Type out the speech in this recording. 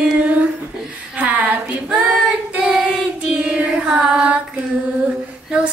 Happy birthday, dear Haku. No.